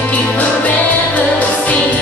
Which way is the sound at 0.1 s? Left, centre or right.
Left.